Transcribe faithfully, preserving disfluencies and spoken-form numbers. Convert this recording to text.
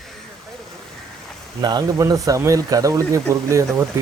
நாங்கள் பண்ண சமையல் கடவுளுக்கே பொருட்களே என்னவோ.